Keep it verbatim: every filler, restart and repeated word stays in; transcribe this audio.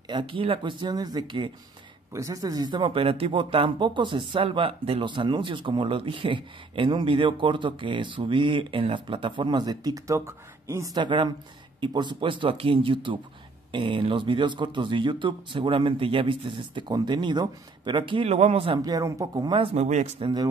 Aquí la cuestión es de que pues este sistema operativo tampoco se salva de los anuncios, como lo dije en un video corto que subí en las plataformas de TikTok, Instagram y por supuesto aquí en YouTube. En los videos cortos de YouTube seguramente ya viste este contenido, pero aquí lo vamos a ampliar un poco más, me voy a extender.